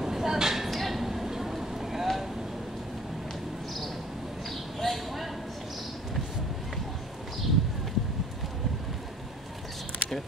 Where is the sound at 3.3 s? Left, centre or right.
Centre.